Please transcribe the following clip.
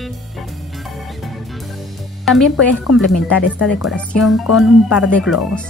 También puedes complementar esta decoración con un par de globos.